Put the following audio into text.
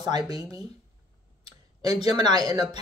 Baby. And Gemini, in the